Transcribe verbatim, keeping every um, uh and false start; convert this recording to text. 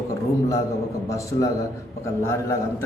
ఒక రూమ్ లాగా, ఒక బస్సు లాగా, ఒక లారీ లాగా అంత.